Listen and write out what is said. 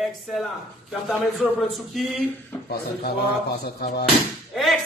Excellent. Ferme ta main dure pour le Tsuki. Passe à travers, passe à travers. Excellent.